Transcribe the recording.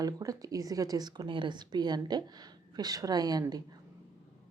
వాళ్ళు కూడా ఈజీగా చేసుకునే రెసిపీ అంటే ఫిష్ ఫ్రై అండి.